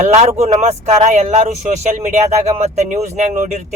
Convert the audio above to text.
ಎಲ್ಲಾರ್ಗೂ ನಮಸ್ಕಾರ. ಎಲ್ಲಾರು ಸೋಷಿಯಲ್ ಮೀಡಿಯಾದಾಗ ಮತ್ತು ನ್ಯೂಸ್ನ್ಯಾಗ ನೋಡಿರ್ತೀರಿ.